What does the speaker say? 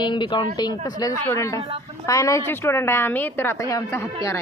बिकाउंटिंग तसलेच student आहे, फायनान्सचे student आहे आम्ही. तर आता हे आमचं हत्यार आहे.